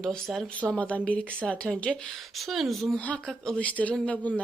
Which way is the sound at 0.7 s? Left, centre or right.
Centre.